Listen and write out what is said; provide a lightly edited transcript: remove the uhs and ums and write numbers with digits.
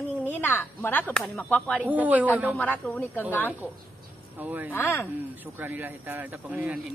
Nina, marakel pan i makua ku ari. Uway, uway, marakel uni kanggang ku. Uway. Shukran lillahi ta'ala. Ta pangeninan.